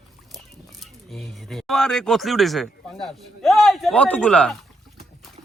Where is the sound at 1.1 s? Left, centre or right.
Centre.